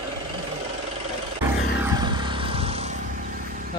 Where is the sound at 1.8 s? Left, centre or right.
Centre.